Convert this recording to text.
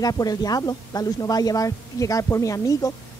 Por el diablo, la luz no va a llegar por mi amigo.